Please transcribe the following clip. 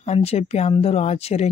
అని చెప్పి అందరూ ఆశ్చర్యం.